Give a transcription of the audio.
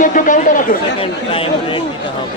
একটু কাউন্টার রাখুন। Second time red দিতে হবে।